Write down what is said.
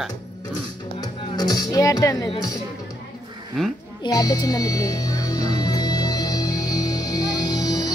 ఏ add అండి అది? ఏ add వచ్చిందండి ఇప్పుడు?